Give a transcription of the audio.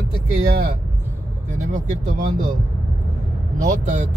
Es que ya tenemos que ir tomando nota de